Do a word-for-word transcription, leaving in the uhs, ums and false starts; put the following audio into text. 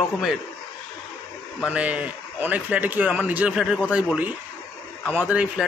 রকমের মানে অনেক ফ্ল্যাটে কী হয়, আমার নিজের ফ্ল্যাটের কথাই বলি, আমাদের এই ফ্ল্যাট।